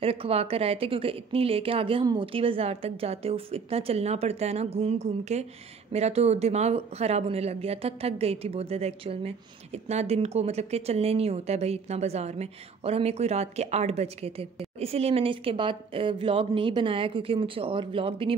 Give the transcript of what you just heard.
रखवा कर आए थे, क्योंकि इतनी लेके आगे हम मोती बाज़ार तक जाते हो, इतना चलना पड़ता है ना घूम घूम के, मेरा तो दिमाग ख़राब होने लग गया था, थक गई थी बहुत ज़्यादा एक्चुअल में। इतना दिन को मतलब कि चलने नहीं होता है भाई इतना बाज़ार में, और हमें कोई रात के 8 बज गए थे, इसीलिए मैंने इसके बाद व्लॉग नहीं बनाया क्योंकि मुझसे और व्लॉग भी नहीं।